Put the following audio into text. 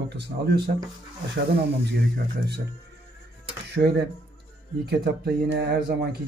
Noktasını alıyorsak aşağıdan almamız gerekiyor arkadaşlar. Şöyle ilk etapta yine her zamanki